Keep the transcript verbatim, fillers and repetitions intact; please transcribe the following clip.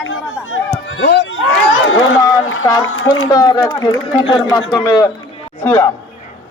Roman তার সুন্দর একটি কিকের মাধ্যমে সিয়াম।